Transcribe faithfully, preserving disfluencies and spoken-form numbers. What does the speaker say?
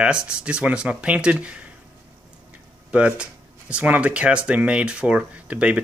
Casts. This one is not painted, but it's one of the casts they made for the baby.